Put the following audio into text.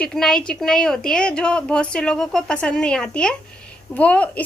चिकनाई चिकनाई होती है जो बहुत से लोगों को पसंद नहीं आती है, वो।